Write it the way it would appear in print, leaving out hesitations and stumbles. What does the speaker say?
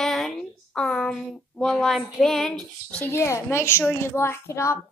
While I'm banned. So yeah, make sure you like it up.